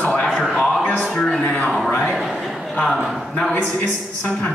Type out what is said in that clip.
After August through now, right? No, it's sometimes.